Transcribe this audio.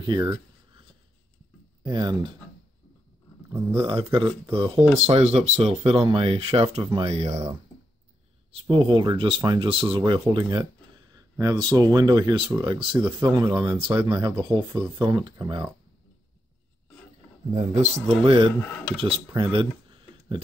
Here, and I've got the hole sized up so it'll fit on my shaft of my spool holder just fine, just as a way of holding it. I have this little window here so I can see the filament on the inside, and I have the hole for the filament to come out. And then this is the lid that just printed. It